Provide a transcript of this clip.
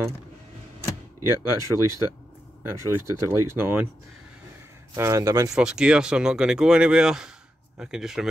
Yep, that's released it. That's released it, the light's not on. And I'm in first gear, so I'm not going to go anywhere. I can just remove.